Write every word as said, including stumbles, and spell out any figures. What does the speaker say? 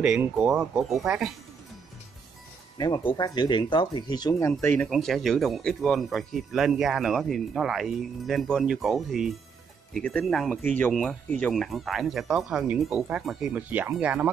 Điện của của củ phát ấy. Nếu mà củ phát giữ điện tốt thì khi xuống anti nó cũng sẽ giữ được một ít volt, rồi khi lên ga nữa thì nó lại lên volt như cũ, thì thì cái tính năng mà khi dùng khi dùng nặng tải nó sẽ tốt hơn những cái củ phát mà khi mà giảm ga nó mất.